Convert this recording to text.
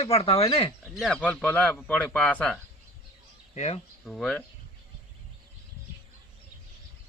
પડતા હોય ને. એટલે ભલ ભલા પડે પાછા. એમ? હોય.